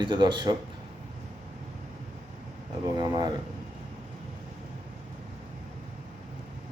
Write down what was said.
দর্শক এবং আমার।